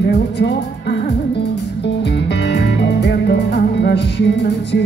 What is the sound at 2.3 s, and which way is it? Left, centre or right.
Music, left.